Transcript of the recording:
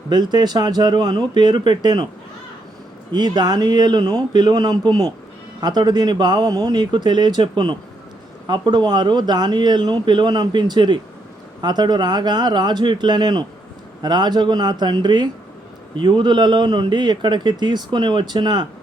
బెల్తెషాజరు అను పేరు పెట్టెను. ఈ దానియేలును పిలువనంపుము, అతడు దీని భావము నీకు తెలియచెప్పును. అప్పుడు వారు దానియేలును పిలువనంపించిరి. అతడు రాగా రాజు ఇట్లనెను, రాజగు నా తండ్రి, యూదులలో నుండి ఇక్కడికి తీసుకుని వచ్చిన.